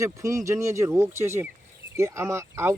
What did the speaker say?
ફૂગજન્ય જે રોગ છે તે આમાં.